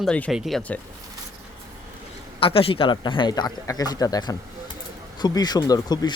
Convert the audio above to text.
জামদানি শাড়ি, ঠিক আছে। আকাশি কালারটা, হ্যাঁ এটা আকাশিটা দেখান, খুবই সুন্দর, খুবই।